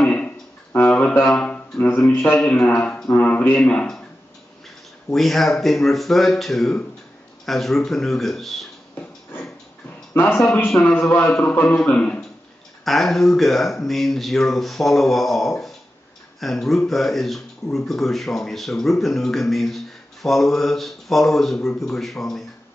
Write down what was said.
В это замечательное время. We have been referred to as Rupanugas. Нас обычно называют рупанугами. Anuga means you're the follower of, and Rupa is Rupa Goswami. So Rupanuga means followers of Rupa Goswami.